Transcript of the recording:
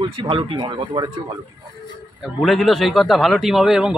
বলছি ভালো টিম হবে, গতবারের চেয়েও ভালো টিম হবে। বলে দিল সৈকতদা ভালো টিম হবে এবং।